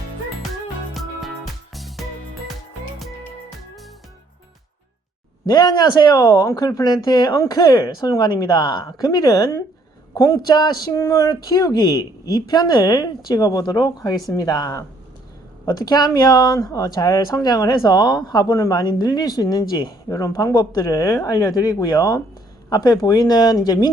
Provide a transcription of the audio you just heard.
네, 안녕하세요. 엉클플랜트의 엉클 손용관입니다. 금일은 공짜 식물 키우기 2편을 찍어보도록 하겠습니다. 어떻게 하면 잘 성장을 해서 화분을 많이 늘릴 수 있는지 이런 방법들을 알려드리고요. 앞에 보이는 이제